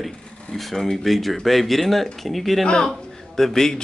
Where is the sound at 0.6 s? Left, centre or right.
Centre.